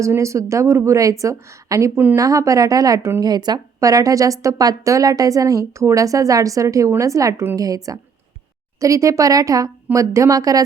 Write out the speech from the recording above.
बाजूने सुद्धा भुरभुरायचं आणि पुन्हा हा पराठा लाटून घ्यायचा. पराठा जास्त पातळ लाटायचा नाही, थोडासा जाडसर ठेवूनच लाटून घ्यायचा. तर इथे पराठा मध्यम आकाराचा.